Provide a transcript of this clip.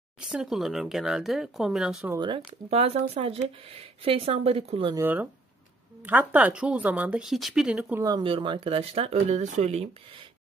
İkisini kullanıyorum genelde kombinasyon olarak. Bazen sadece Face and Body kullanıyorum. Hatta çoğu zaman da hiçbirini kullanmıyorum arkadaşlar. Öyle de söyleyeyim.